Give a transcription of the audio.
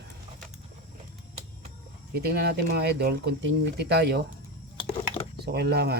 Titingnan natin mga idol, continuity tayo. So kailangan.